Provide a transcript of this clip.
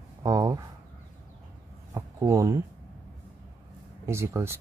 Of a cone is equals.